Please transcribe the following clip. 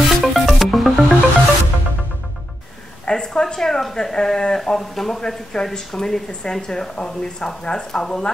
As co-chair of the Democratic Kurdish Community Center of New South Wales, I would like